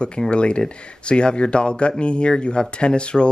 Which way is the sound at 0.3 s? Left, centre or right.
Left.